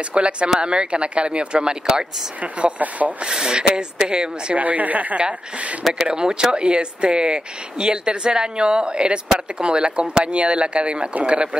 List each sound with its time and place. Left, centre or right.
0.1 s speech: right
2.4 s speech: right
3.3 s speech: centre
4.6 s speech: right
6.1 s speech: right